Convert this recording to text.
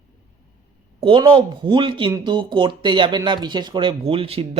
কোনো ভুল কিন্তু করতে যাবেন না, বিশেষ করে ভুল সিদ্ধান্ত।